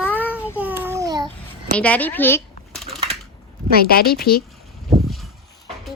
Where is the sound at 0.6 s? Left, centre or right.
Centre.